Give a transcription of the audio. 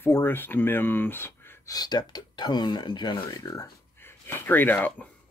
Forrest Mims stepped tone generator. Straight out.